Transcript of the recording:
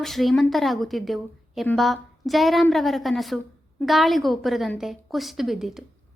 ಶ್ರೀಮಂತರಾಗುತ್ತಿದ್ದೆವು ಎಂಬ ಜಯರಾಮ್ರವರ ಕನಸು ಗಾಳಿಗೋಪುರದಂತೆ ಕುಸಿದು ಬಿದ್ದಿತು.